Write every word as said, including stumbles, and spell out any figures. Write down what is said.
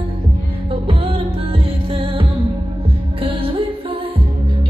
I wouldn't believe them, 'cause we ride.